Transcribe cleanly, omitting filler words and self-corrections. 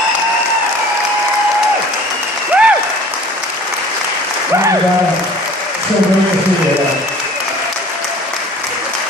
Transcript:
Thank you, brother. So great to see you.